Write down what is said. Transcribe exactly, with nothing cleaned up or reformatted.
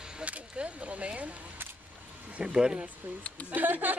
Looking good, little man. Hey, buddy. Please.